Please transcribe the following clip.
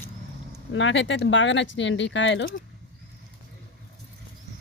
నాకైతే బాగా నచ్చినాయండి ఈ కాయలు.